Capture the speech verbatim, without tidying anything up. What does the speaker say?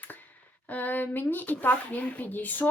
Е, мені і так він підійшов.